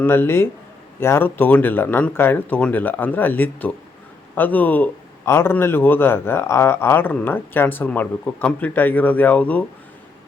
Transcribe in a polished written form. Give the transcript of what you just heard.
ನನ್ನಲ್ಲಿ ಯಾರೂ ತೊಗೊಂಡಿಲ್ಲ, ನನ್ನ ಕಾಯಿನ್ ತೊಗೊಂಡಿಲ್ಲ ಅಂದರೆ ಅಲ್ಲಿತ್ತು. ಅದು ಆರ್ಡ್ರ್ನಲ್ಲಿ ಹೋದಾಗ ಆ ಆರ್ಡ್ರನ್ನ ಕ್ಯಾನ್ಸಲ್ ಮಾಡಬೇಕು. ಕಂಪ್ಲೀಟ್ ಆಗಿರೋದು ಯಾವುದು?